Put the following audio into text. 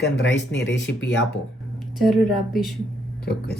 Chicken રાઈસની recipe આપો. જરૂર આપીશું. ચોક્કસ.